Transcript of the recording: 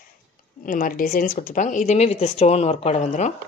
இந்த மாதிரி டிசைன்ஸ் கொடுத்துருப்பாங்க. இதுவுமே வித் ஸ்டோன் ஒர்க்கோட வந்துடும்.